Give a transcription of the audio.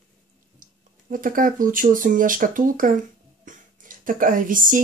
Вот такая получилась у меня шкатулка. Такая весенняя.